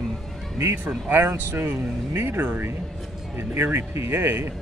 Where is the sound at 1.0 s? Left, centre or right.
Right.